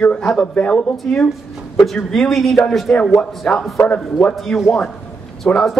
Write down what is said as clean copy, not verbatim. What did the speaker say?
You have available to you, but you really need to understand what is out in front of you. What do you want? So when I was